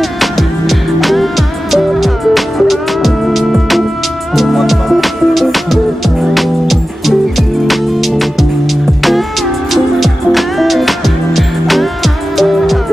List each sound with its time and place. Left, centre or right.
0.2 s music: centre
9.7 s music: centre